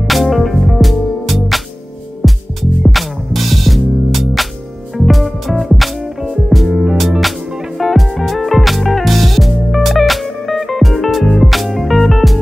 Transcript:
(no speech)